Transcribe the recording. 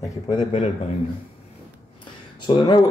Aquí puedes ver el baño. So, de nuevo,